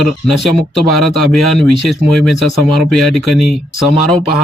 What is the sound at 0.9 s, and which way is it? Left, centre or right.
Speech, left.